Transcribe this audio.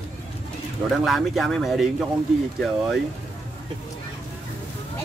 Rồi đang like mấy cha mấy mẹ điện cho con chi vậy trời.